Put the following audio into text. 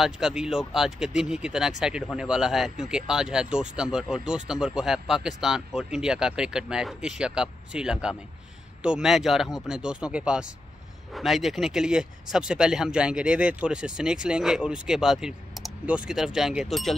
आज का वीलॉग आज के दिन ही की तरह एक्साइटेड होने वाला है, क्योंकि आज है 2 सितंबर और 2 सितंबर को है पाकिस्तान और इंडिया का cricket match Asia cup Sri Lanka में। तो मैं जा रहा हूं अपने दोस्तों के पास मैच देखने के लिए। सबसे पहले हम जाएंगे रेवे, थोड़े से स्नैक्स लेंगे और उसके बाद फिर दोस्त की तरफ जाएंगे। तो चल।